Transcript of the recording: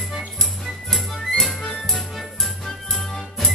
(no speech)